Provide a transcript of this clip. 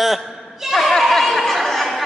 Yay!